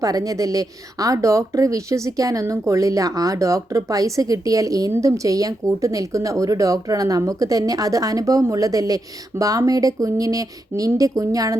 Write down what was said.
പറഞ്ഞതല്ലേ, ആ ഡോക്ടറെ വിശ്വസിക്കാനൊന്നും കൊള്ളില്ല. ആ ഡോക്ടർ പൈസ കിട്ടിയാൽ എന്തും ചെയ്യാൻ കൂട്ടു നിൽക്കുന്ന ഒരു ഡോക്ടറാണ്. നമുക്ക് തന്നെ അത് അനുഭവമുള്ളതല്ലേ. ഭാമയുടെ കുഞ്ഞിനെ നിന്റെ കുഞ്ഞാണെന്ന്.